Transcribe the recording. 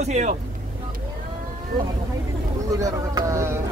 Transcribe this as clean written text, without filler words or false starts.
보세요. 물놀이 하러 가자.